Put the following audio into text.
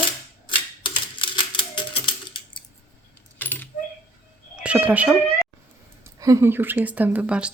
Przepraszam. Już jestem, wybaczcie.